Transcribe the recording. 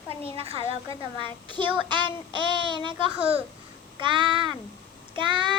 วันนี้นะคะเราก็จะมา Q&A นั่นก็คือการ